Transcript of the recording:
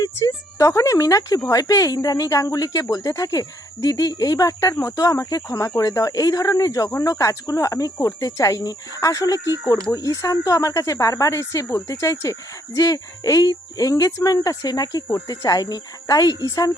দিচ্ছিস? তখনই মীনাক্ষী ভয় পেয়ে ইন্দ্রাণী গাঙ্গুলিকে বলতে থাকে, দিদি এইবারটার মতো আমাকে ক্ষমা করে দাও, এই ধরনের জঘন্য কাজগুলো আমি করতে চাইনি। আসলে কি করব, ঈশান তো আমার কাছে বারবার এসে বলতে চাইছে যে এই এঙ্গেজমেন্টটা সে নাকি করতে চায়নি, তাই ঈশান।